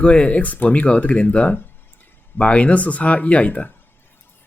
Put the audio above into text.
이거의 x 범위가 어떻게 된다? 마이너스 4 이하이다.